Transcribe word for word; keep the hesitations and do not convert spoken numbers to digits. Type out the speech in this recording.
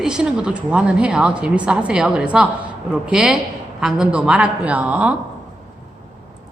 떼시는 것도 좋아는 해요. 재밌어 하세요. 그래서 이렇게 당근도 말았고요.